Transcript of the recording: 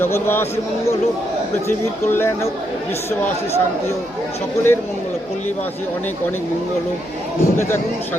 জগৎবাসীর মঙ্গল হোক, পৃথিবীর কল্যাণ হোক, বিশ্ববাসীর শান্তি হোক, সকলের মঙ্গল হোক, পল্লীবাসী অনেক অনেক মঙ্গল হোক। সুখে থাকুন।